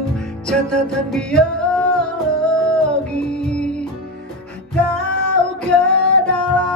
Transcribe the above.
Catatan biologi atau ke dalam.